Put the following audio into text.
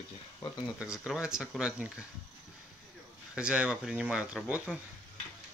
Вот она так закрывается аккуратненько. Хозяева принимают работу.